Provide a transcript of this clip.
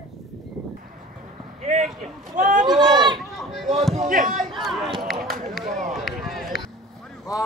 Pięknie! Ładuj! Ładuj!